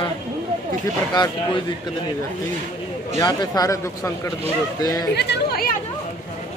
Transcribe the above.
किसी प्रकार की कोई दिक्कत नहीं रहती। यहाँ पे सारे दुख संकट दूर होते हैं।